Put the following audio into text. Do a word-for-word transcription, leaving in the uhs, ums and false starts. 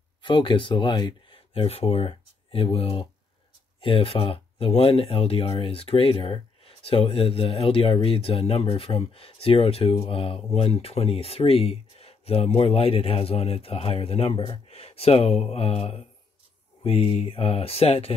focus the light. Therefore, it will, if uh, the one L D R is greater, so uh, the L D R reads a number from zero to uh, one twenty-three, the more light it has on it, the higher the number. So uh, we uh, set